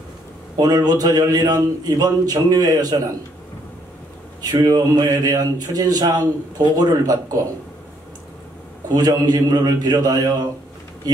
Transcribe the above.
오늘부터 열리는 이번 정례회에서는 주요 업무에 대한 추진사항 보고를 받고 구정직무를 비롯하여.